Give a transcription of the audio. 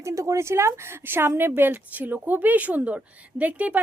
কিন্তু করেছিলাম, সামনে বেল্ট ছিল, খুবই সুন্দর দেখতেই।